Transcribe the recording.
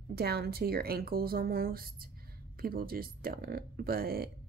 down to your ankles almost. People just don't, but.